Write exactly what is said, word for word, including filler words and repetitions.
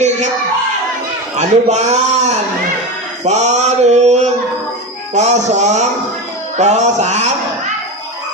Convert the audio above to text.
ครับ อนุบาลปหนึ่งปสองปสาม